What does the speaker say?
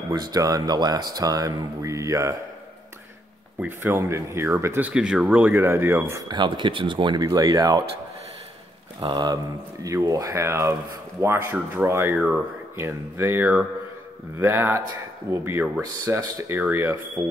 Was done the last time we filmed in here, but this gives you a really good idea of how the kitchen's going to be laid out. You will have washer dryer in there. That will be a recessed area.